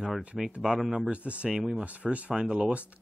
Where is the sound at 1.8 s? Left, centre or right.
Right.